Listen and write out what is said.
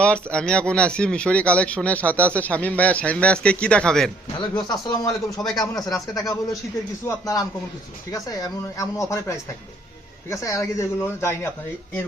আমি এখন আছি মিশরি কালেকশনের সাথে আছে শামীম ভাই। শামীম ভাই, আজকে কি দেখাবেন? হ্যালো ভিউয়ার্স, আসসালামু আলাইকুম। সবাই কেমন আছেন? আজকে দেখা হলো শীতের কিছু আপনার আনকমন কিছু, ঠিক আছে? এমন এমন অফারে প্রাইস থাকবে, ঠিক আছে? এর আগে যেগুলো যায়নি আপনার।